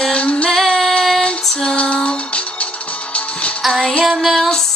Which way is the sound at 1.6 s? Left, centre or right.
Left.